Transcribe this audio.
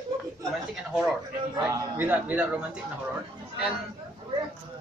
Romantic and horror, right? Without romantic and horror, and.